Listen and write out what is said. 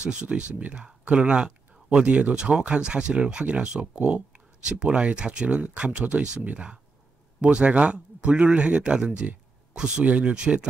수도 있습니다. 그러나 어디에도 정확한 사실을 확인할 수 없고 십보라의 자취는 감춰져 있습니다. 모세가 분류를 행했다든지 구스 여인을 취했다.